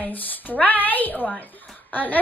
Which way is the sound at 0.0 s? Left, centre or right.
Left.